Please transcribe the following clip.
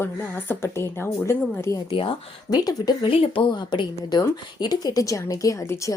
ஆசைப்பட்டேன்னா ஒழுங்கு மரியாதையா வீட்டை விட்டு வெளியில போ அப்படின்னதும் இது கேட்டு ஜானகி அதிர்ச்சி.